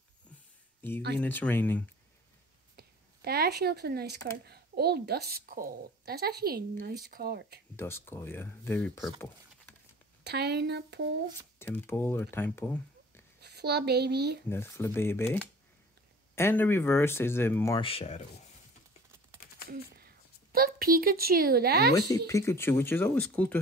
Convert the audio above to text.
Even it's raining. That actually looks a nice card. Old Duskull. That's actually a nice card. Duskull, yeah. Very purple. Pineapple. Temple or Temple. Flabébé. That's Flabébé. And the reverse is a Marshadow. The Pikachu. With a Pikachu, which is always cool to